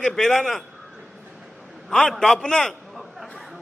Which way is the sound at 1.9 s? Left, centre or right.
Centre.